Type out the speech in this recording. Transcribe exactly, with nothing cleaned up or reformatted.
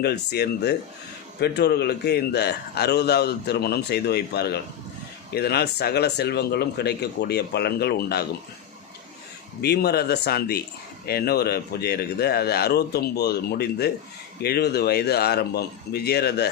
சேர்ந்து பெற்றோர்களுக்கு இந்த அறுபதாவது திருமணம் செய்து வைப்பார்கள். இதனால் சகல செல்வங்களும் கிடைக்கக்கூடிய பலன்கள் உண்டாகும். பீமரத சாந்தி என்ன ஒரு பூஜை இருக்குது. அது அறுபத்தொம்போது முடிந்து எழுபது வயது ஆரம்பம். விஜயரத.